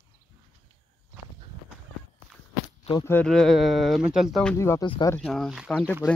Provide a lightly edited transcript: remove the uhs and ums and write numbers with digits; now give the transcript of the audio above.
तो फिर मैं चलता हूँ जी वापस घर। यहाँ कांटे पड़े।